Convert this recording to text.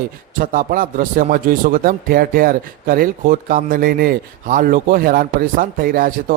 છતાં પણ આપ દ્રશ્યમાં જોઈ શકો તેમ ઠેર ઠેર કરેલ ખોદકામને લઈને હાલ લોકો હેરાન પરેશાન થઈ રહ્યા છે. તો.